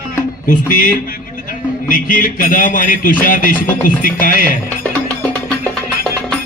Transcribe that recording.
कुस्ती निखिल कदम आणि तुषार देशमुख कुस्ती काय आहे?